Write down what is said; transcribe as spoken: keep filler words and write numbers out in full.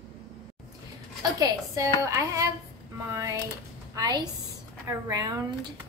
Okay, so I have my ice around.